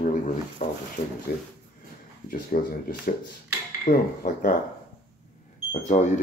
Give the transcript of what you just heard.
Really, really, I'll just show you, see? It just goes in, it just sits. Boom, like that. That's all you do.